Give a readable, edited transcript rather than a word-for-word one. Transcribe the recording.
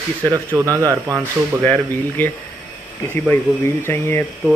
की सिर्फ 14,500 बगैर व्हील के। किसी भाई को व्हील चाहिए तो।